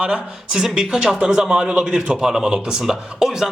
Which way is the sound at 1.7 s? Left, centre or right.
Right.